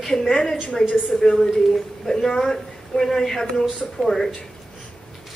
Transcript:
Can manage my disability, but not when I have no support.